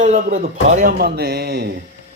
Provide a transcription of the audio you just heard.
하려고 그래도 발이 안 맞네.